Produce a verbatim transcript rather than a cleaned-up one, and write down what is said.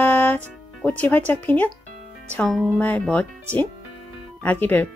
꽃이 활짝 피면 정말 멋진 아기별.